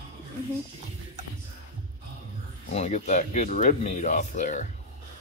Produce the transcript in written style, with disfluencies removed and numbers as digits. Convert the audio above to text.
I want to get that good rib meat off there.